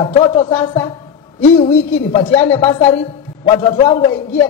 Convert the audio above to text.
Watoto sasa, hii wiki nipatiane basari, watoto wangu waingie.